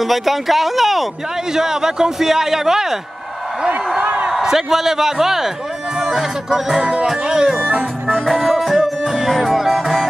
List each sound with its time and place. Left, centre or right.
0.0 s a man's voice: centre
4.0 s a sound: right
4.3 s a man's voice: centre
5.9 s music: centre
7.1 s a man's voice: centre
8.1 s music: centre